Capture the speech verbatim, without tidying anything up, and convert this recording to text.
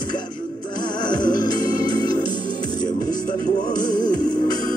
Скажет да, где мы с тобой.